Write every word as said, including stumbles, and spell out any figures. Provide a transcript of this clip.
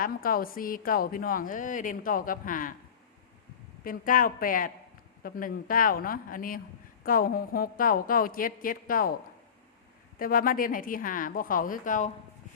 ามเก้าสี่เก้าพี่น้องเอ้ยเด่นเก้ากับห้า เป็นเก้าแปดกับหนึ่งเก้าเนาะอันนี้เก้าหกหกเก้าเก้าเจ็ดเจ็ดเก้า แต่ว่ามาเด่นให้ที่ห้าบ่เขาคือเก้า